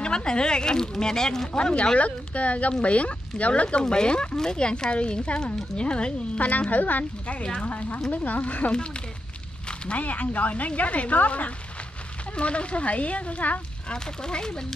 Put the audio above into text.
Cái bánh này nữa là cái mè đen. Bánh gạo lứt rong biển, gạo lứt rong biển, không biết gần sao đi diện sao không. Vậy hả? Khoan ăn thử anh. Cái gì ngon hơn hả? Không biết ngon không. Nãy ăn rồi nó giống này cốp nè. Anh mua trong siêu thị á, cô sao? À, tôi có thấy bên.